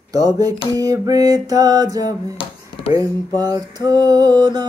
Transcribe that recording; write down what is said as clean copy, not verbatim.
তবে কি বৃথা যাবে প্রেম প্রার্থনা?